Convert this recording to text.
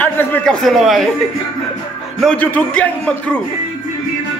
Adresse bi capsule la waaye. No jutu gang ma crew.